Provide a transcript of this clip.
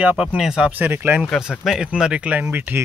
आप अपने हिसाब से रिक्लाइन कर सकते हैं, इतना रिक्लाइन भी ठीक।